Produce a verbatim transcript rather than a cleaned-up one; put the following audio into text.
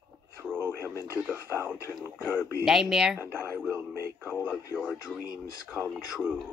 Throw him into the fountain, Kirby. Nightmare. And I will make all of your dreams come true.